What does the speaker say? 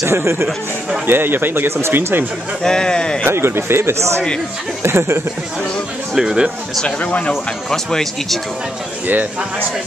Yeah, you finally get some screen time. Yay! Now you're going to be famous. Hello there. Just so everyone know, I'm cosplay as Ichigo. Yeah.